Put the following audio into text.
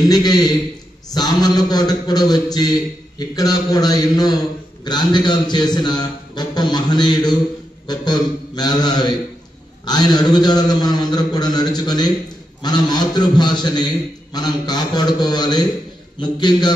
ఎన్నికై సామర్లకోటకు కూడా వచ్చి ఇక్కడ కూడా ఎన్నో గ్రాంధికాలు చేసిన గొప్ప మహనీయుడు, గొప్ప మేధావి. ఆయన అడుగుజాడల్లో మనం అందరం కూడా నడుచుకొని మన మాతృభాషని మనం కాపాడుకోవాలి. ముఖ్యంగా.